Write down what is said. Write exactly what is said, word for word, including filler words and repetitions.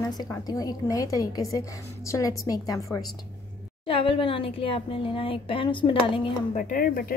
सिखाती हूँ एक नए तरीके से। So let's make them first. चावल बनाने के लिए आपने लेना है एक पैन, उसमें डालेंगे हम बटर। बटर।